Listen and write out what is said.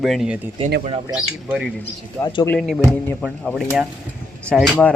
બરણી હતી તેને પણ આપણે આખી ભરી લીધી છે. તો આ ચોકલેટની બરણીને પણ આપણે અહીંયા સાઈડમાં.